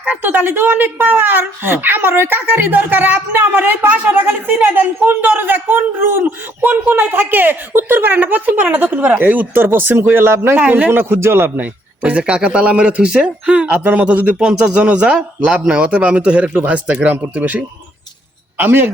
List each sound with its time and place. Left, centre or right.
0.0 s speech: right
10.6 s speech: right
10.9 s a man's voice: right